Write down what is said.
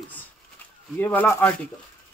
ये वाला आर्टिकल।